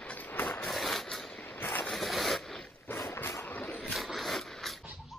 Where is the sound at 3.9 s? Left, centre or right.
Centre.